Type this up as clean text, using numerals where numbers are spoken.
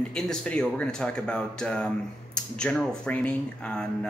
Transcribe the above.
In this video, we're going to talk about general framing on